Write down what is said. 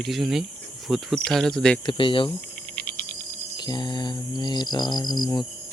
কিছু নেই, ভূত ফুত থাকলে তো দেখতে পেয়ে যাবো ক্যামেরার মধ্যে।